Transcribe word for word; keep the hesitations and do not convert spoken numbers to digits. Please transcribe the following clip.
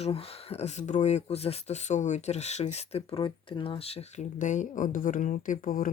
Зброю, яку застосовують рашисти проти наших людей, одвернути і повернути.